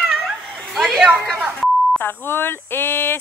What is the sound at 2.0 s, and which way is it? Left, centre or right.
Speech, left.